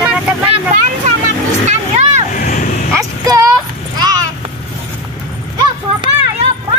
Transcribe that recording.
Teman-teman sama Kristan yuk. Let's go. Yo Bapak, yo.